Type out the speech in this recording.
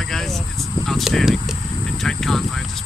Guys, it's outstanding in tight confines.